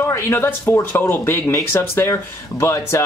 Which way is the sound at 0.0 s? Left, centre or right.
Left.